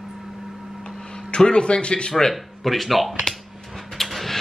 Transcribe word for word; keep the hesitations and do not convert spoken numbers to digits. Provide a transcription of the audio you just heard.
Twoodle thinks it's for him, but it's not.